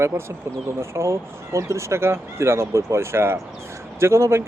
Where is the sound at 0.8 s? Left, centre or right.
Right.